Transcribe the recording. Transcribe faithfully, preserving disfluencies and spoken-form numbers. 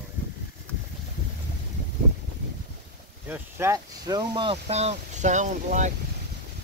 Does Satsuma sound like?